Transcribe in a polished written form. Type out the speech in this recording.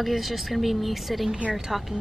It's just gonna be me sitting here talking.